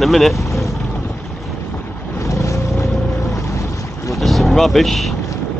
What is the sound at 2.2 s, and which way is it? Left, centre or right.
Vehicle, left.